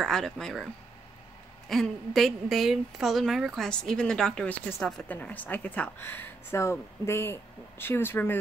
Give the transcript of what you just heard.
Out of my room. And they followed my request. Even the doctor was pissed off at the nurse. I could tell. So she was removed.